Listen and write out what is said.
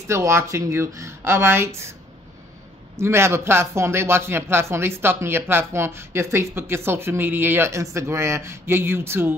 Still watching you. All right? You may have a platform. They watching your platform. They stalking your platform, your Facebook, your social media, your Instagram, your YouTube.